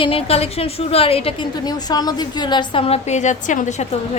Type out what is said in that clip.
চেনের কালেকশন শুরু, আর এটা কিন্তু নিউ স্বর্ণদ্বীপ জুয়েলার্স আমরা পেয়ে যাচ্ছি। আমাদের সাথে।